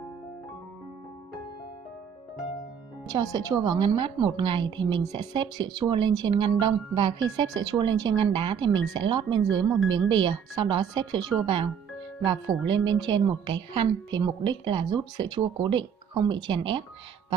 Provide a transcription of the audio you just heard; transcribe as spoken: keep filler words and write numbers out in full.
Cho sữa chua vào ngăn mát một ngày thì mình sẽ xếp sữa chua lên trên ngăn đông, và khi xếp sữa chua lên trên ngăn đá thì mình sẽ lót bên dưới một miếng bìa, sau đó xếp sữa chua vào và phủ lên bên trên một cái khăn, thì mục đích là giúp sữa chua cố định, không bị chèn ép. Và